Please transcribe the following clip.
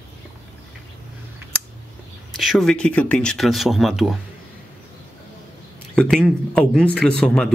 Deixa eu ver o que que eu tenho de transformador. Eu tenho alguns transformadores.